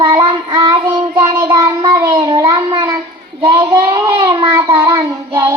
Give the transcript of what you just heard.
ఫలం ఆశించని ధర్మ వీరులం మనం. జై జై హే మాతరం, జయ.